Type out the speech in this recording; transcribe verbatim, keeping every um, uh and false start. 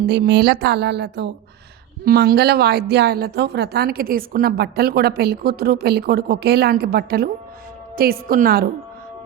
మేళతాళాలతో, మంగళ వాయిద్యాలతో. వ్రతానికి తీసుకున్న బట్టలు కూడా పెళ్ళికూతురు పెళ్ళికొడుకు ఒకేలాంటి బట్టలు తీసుకున్నారు.